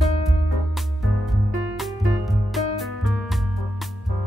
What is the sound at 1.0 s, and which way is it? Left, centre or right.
Music, centre.